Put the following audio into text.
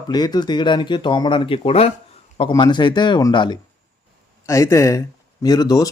ప్లేట్లు తీయడానికి, తోమడానికి కూడా ఒక మనిషి అయితే ఉండాలి. అయితే మీరు దోశ.